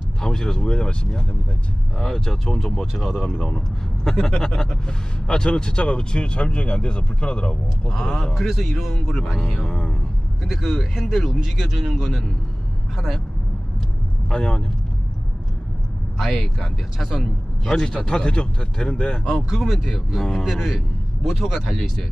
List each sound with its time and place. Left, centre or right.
0.2 s a man's voice: centre
9.7 s speech: centre
10.6 s a man's voice: centre
14.3 s speech: centre
16.2 s a man's voice: centre
19.6 s a man's voice: centre